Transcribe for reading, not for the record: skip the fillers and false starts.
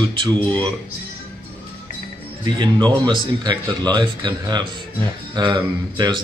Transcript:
To the enormous impact that life can have. There's